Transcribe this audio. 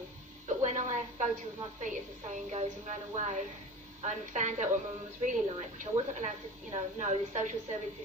But when I voted with my feet, as the saying goes, and ran away, and found out what my mum was really like, which I wasn't allowed to, you know, the social services.